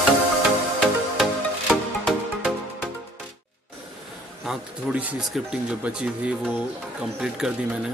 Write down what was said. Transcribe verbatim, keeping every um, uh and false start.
हाँ, तो थोड़ी सी स्क्रिप्टिंग जो बची थी वो कंप्लीट कर दी मैंने।